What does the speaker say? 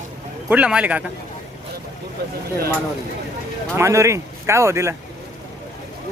कुठला माल आहे काका? मानोरी. मानोरी. काय भाव दिला?